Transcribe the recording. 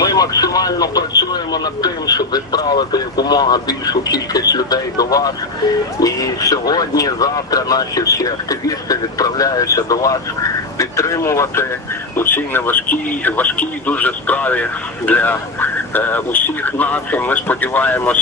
Ми максимально працюємо над тим, щоб відправити якомога більшу кількість людей до вас. І сьогодні, завтра наші всі активісти відправляються до вас підтримувати у цій неважкій, важкій дуже справі для усіх нас. І ми сподіваємося.